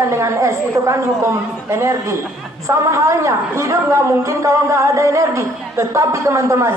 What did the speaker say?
Dengan S, itu kan hukum energi. Sama halnya, hidup nggak mungkin kalau nggak ada energi. Tetapi teman-teman,